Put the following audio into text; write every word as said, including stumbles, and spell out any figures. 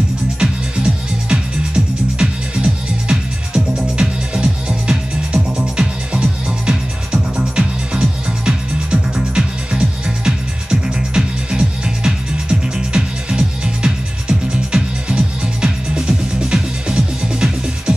(no speech)